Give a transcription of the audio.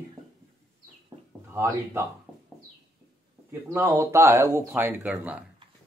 धारिता कितना होता है वो फाइंड करना है।